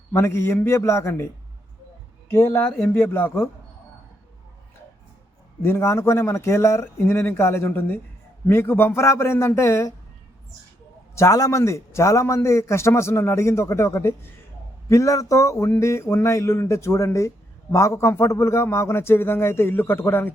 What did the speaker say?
మనకి MBA black అండి, KLR MBA black. దీనికి ఆనుకునే మన KLR engineering college ఉంటుంది. మీకు బంపర్ ఆఫర్ ఏంటంటే చాలామంది కస్టమర్స్ నన్ను అడిగింది ఒకటే ఒకటి, పిల్లర్తో ఉండి ఉన్న ఇల్లులు ఉంటే చూడండి, మాకు కంఫర్టబుల్గా మాకు నచ్చే విధంగా అయితే ఇల్లు కట్టుకోవడానికి.